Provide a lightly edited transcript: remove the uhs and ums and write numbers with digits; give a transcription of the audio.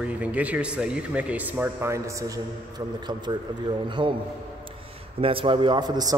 You even get here so that you can make a smart buying decision from the comfort of your own home. And that's why we offer the